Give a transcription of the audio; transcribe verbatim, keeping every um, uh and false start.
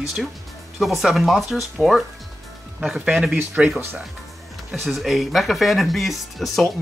These two. Two level seven monsters for Mecha Phantom Beast Dracossack. This is a Mecha Phantom Beast Assault.